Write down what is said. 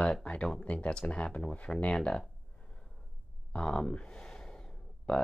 But I don't think that's going to happen with Fernanda. But